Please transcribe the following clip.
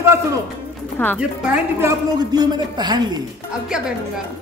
बात सुनो। हाँ। ये पैंट भी आप लोग दी हुई मैंने पहन ली, अब क्या पहनूंगा?